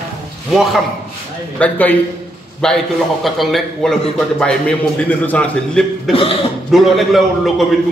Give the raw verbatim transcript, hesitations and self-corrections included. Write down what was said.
Moo xam dañ koy bàyyi ci loxo kaka nekk wala duñ ko ci bàyyi, mais moom dina recenser lépp dëkk bi. Du loolu rek la la commune bi.